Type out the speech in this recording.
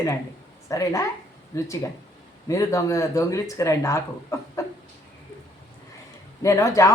తినండి, సరేనా? రుచిగా మీరు దొంగిలించుకురండి ఆకు. నేను జామ.